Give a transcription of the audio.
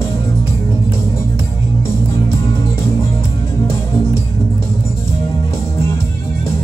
(no speech)